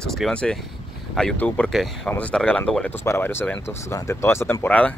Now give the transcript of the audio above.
Suscríbanse a YouTube porque vamos a estar regalando boletos para varios eventos durante toda esta temporada.